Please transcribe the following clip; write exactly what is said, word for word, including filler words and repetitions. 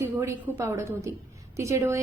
घोडी खूप आवडत होती. तिचे डोळे.